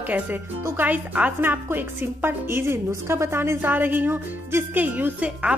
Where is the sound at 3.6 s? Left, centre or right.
Right.